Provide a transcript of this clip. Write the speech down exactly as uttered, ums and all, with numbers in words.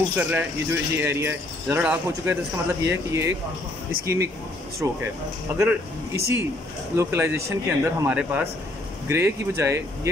Move कर रहा है, ये जो ये एरिया है ज़रा डार्क हो चुका है, तो इसका मतलब ये है कि ये एक इस्कीमिक स्ट्रोक है। अगर इसी लोकलाइजेशन के अंदर हमारे पास ग्रे की बजाय ये।